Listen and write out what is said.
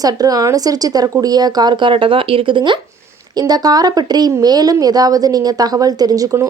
சற்று அனுசரித்து தரக்கூடிய கார் காரட்டை தான் இருக்குதுங்க. இந்த காரை பற்றி மேலும் ஏதாவது நீங்கள் தகவல் தெரிஞ்சுக்கணும்.